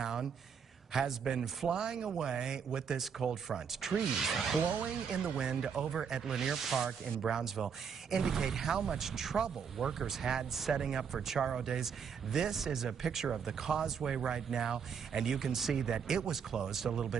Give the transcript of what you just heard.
Has been flying away with this cold front. Trees blowing in the wind over at Lanier Park in Brownsville indicate how much trouble workers had setting up for Charro Days. This is a picture of the causeway right now, and you can see that it was closed a little bit.